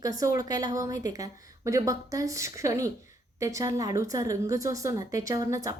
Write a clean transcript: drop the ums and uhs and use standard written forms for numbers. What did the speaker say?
कसं ओळखायला हवं माहिती आहे का? म्हणजे बघताच क्षणी त्याच्या लाडूचा रंग जो असतो ना त्याच्यावरनंच.